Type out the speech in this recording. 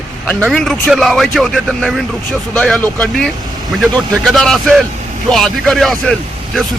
आणि नवीन वृक्ष लावायचे होते, तर नवीन वृक्ष सुद्धा या लोकांनी, म्हणजे जो ठेकेदार असेल किंवा अधिकारी असेल, ते सुद्धा.